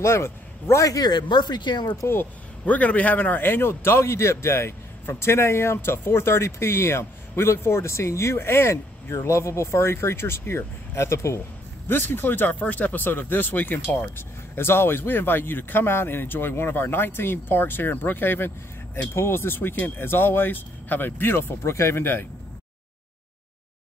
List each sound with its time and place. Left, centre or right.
0.0 s a man's voice: left
2.0 s a man's voice: left
2.6 s a man's voice: left
11.9 s speech: left